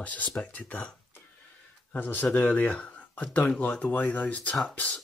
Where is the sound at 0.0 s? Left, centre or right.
Left.